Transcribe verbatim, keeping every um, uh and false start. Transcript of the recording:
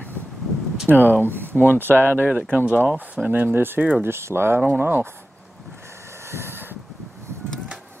Um, one side there that comes off, and then this here will just slide on off.